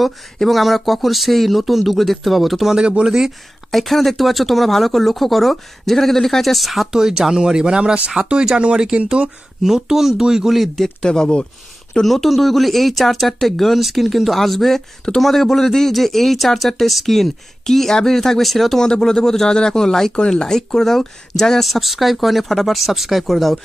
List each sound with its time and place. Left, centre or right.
0.0 s speech: centre
3.0 s speech: centre
3.7 s speech: centre
6.9 s speech: centre
10.8 s speech: centre
12.0 s speech: centre
18.8 s speech: centre
21.6 s speech: centre